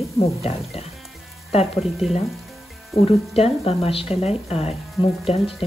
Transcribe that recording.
মুগ ডালটা। তারপরে দিলাম উড়দ ডাল বা মাসকালাই আর মুগ ডাল যেটা।